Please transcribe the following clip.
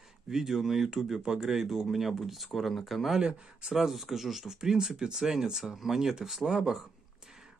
Видео на ютубе по грейду у меня будет скоро на канале. Сразу скажу, что в принципе ценятся монеты в слабах.